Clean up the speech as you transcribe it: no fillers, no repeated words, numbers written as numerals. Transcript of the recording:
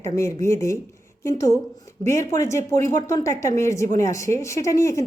একটা মেয়ের বিয়ে দেই, কিন্তু বিয়ের পরে যে পরিবর্তনটা একটা মেয়ের জীবনে আসে সেটা নিয়ে কিন্তু।